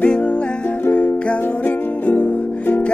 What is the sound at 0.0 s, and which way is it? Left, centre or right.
Music, left.